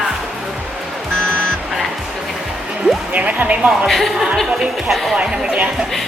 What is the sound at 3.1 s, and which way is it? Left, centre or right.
Music, right.